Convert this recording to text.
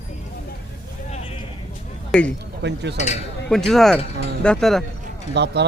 25,000. 25,000. दाताला? दाताला.